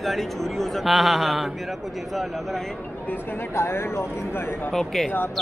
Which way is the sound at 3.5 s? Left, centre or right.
Left.